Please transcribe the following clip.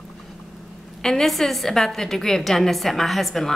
And this is about the degree of doneness that my husband